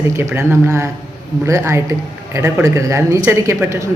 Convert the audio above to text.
ചതിക്കപ്പെടാൻ നമ്മൾ ആയിട്ട് ഇട കൊടുക്കരുത്. കാരണം നീ ചതിക്കപ്പെട്ടിട്ടുണ്ട്.